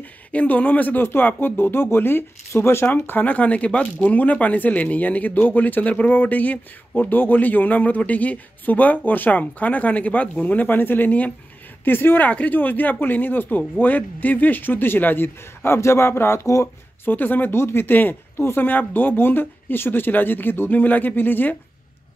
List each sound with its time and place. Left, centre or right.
0.3 s speech: left
17.0 s speech: left
17.6 s speech: left